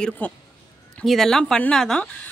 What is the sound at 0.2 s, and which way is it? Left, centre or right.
Speech, left.